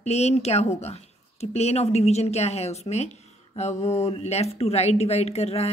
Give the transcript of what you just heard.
Plane क्या होगा, कि plane of division क्या है उसमें, वो left to right divide कर रहा।